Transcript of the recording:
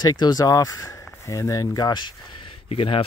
Take those off, and then gosh, you can have